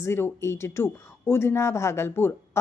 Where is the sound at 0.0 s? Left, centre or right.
Left.